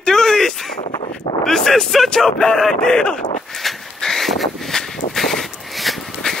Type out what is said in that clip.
Do these? This is such a bad idea.